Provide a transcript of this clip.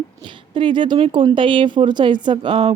तर इथे तुम्ही कोणताही A4 साईजचा.